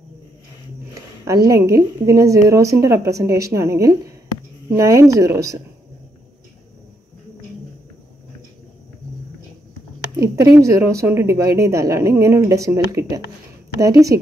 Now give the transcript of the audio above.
അല്ലെങ്കിൽ ഇതിനെ സീറോസിന്റെ റെപ്രസെൻറ്റേഷൻ ആണെങ്കിൽ 9 സീറോസ്, ഇത്രയും സീറോസ് കൊണ്ട് ഡിവൈഡ് ചെയ്താലാണ് ഇങ്ങനെ ഒരു ഡെസിമൽ കിട്ടുക. That is